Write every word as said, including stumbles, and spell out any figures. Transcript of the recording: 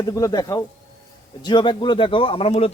গুলো দেখাও, জিও ব্যাগগুলো দেখাও। আমরা মূলত।